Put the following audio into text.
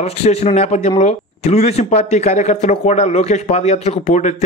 Arrest చేసిన నేపథ్యంలో Telugu Desam party కార్యకర్తలు కూడా లోకేష్ పాదయాత్రకు పోటెత్తారు.